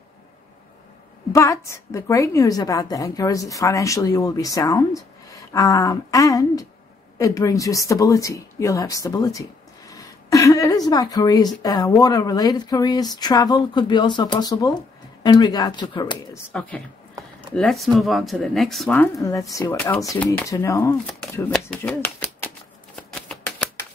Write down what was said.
But the great news about the anchor is that financially you will be sound, and it brings you stability. You'll have stability. It is about careers, water-related careers. Travel could be also possible in regard to careers. Okay, let's move on to the next one and let's see what else you need to know. Two messages.